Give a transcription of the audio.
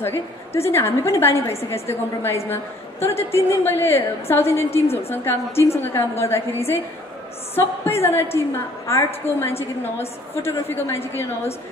कि त्यो चाहिँ हामी पनि बानी भइसकेको छ त्यो कम्प्रोमाइजमा। तर त्यो 3 दिन मैले साउथ इन्डियन टिमसँग काम गर्दाखेरि चाहिँ सबैजना टिममा आर्टको मान्छे किन नहोस्, फोटोग्राफीको मान्छे किन नहोस्।